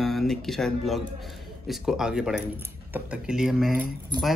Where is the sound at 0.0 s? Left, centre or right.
Centre.